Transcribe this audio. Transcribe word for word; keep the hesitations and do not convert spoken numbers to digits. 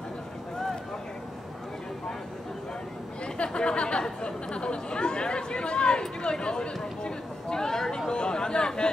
Thirty goals on their head.